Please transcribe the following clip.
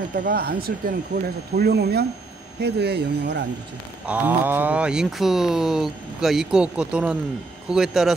했다가 안 쓸 때는 그걸 해서 돌려놓으면 헤드에 영향을 안 주지. 아, 잉크가 있고 없고 또는 그거에 따라.